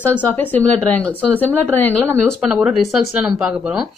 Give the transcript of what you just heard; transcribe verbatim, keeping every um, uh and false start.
Results of a similar triangle. So அந்த similar triangle நம்ம use பண்ண போகிற ரிசல்ட்ஸ்ல நம்ம பார்க்க போகிறோம்.